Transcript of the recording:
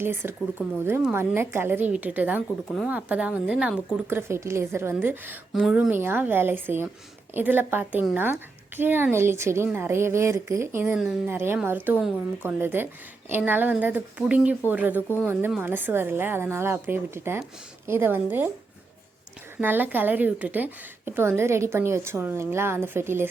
Fertiliser கொடுக்கும்போது மண்ணை கிளறி விட்டுட்டு தான் கொடுக்கணும். அப்போ தான் வந்து நம்ம கொடுக்குற ஃபெர்டிலைசர் வந்து முழுமையாக வேலை செய்யும். இதில் பார்த்திங்கன்னா கீழாநெல்லி செடி நிறையவே இருக்குது. இது நிறைய மருத்துவ குணம் கொண்டது. என்னால் வந்து அதை பிடுங்கி போடுறதுக்கும் வந்து மனசு வரலை, அதனால் அப்படியே விட்டுட்டேன். இதை வந்து நல்லா கிளறி விட்டுட்டு இப்போ வந்து ரெடி பண்ணி வச்சோம் இல்லைங்களா அந்த ஃபெர்டிலைசர்.